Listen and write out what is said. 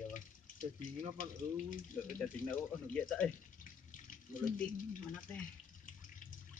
Cacingna pan eueuh. Cacingna eueuh nu ieu teh euy. Nu leutik mana teh?